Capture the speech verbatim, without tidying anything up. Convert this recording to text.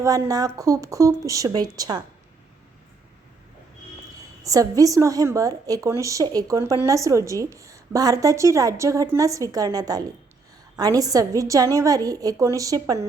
सर्वांना खूप खूप शुभेच्छा. सव्वीस नोव्हेंबर एकोणीसशे एकोणपन्नास रोजी भारताची राज्यघटना स्वीकारण्यात आली आणि सव्वीस जानेवारी एकोणीसशे पन्नास.